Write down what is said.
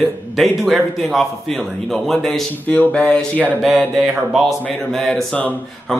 They do everything off of feeling. You know, one day she feel bad, she had a bad day, her boss made her mad or something, her